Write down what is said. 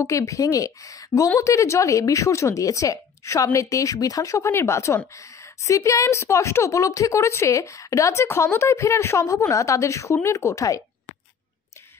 ভেঙে গোমতীর জলে বিসর্জন দিয়েছে। সামনে 23 বিধানসভা নির্বাচন। সিপিআইএম স্পষ্ট উপলব্ধি করেছে, রাজ্যে ক্ষমতায় ফেরার সম্ভাবনা তাদের শূন্যের কোঠায়।